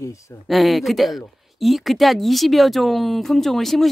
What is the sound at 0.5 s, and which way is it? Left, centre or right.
Speech, centre.